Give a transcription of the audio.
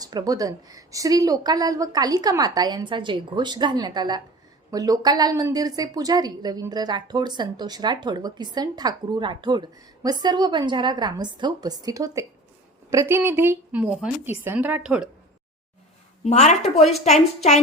प्रबोधन श्री लोकालाल व कालिका माता यांचा जयघोष घालण्यात आला व लोकालाल मंदिरचे पुजारी रवींद्र राठोड, संतोष राठोड व किसन ठाकरू राठोड व सर्व बंजारा ग्रामस्थ उपस्थित होते. प्रतिनिधी Mohan Kisan Rathod. Maharashtra police times.